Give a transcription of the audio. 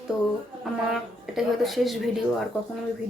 তো আমার এটাই হয়তো শেষ ভিডিও, আর কখনো আমি ভিডিও।